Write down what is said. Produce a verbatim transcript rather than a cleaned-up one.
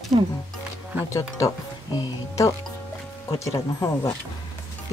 うん、もうちょっとえっとこちらの方は。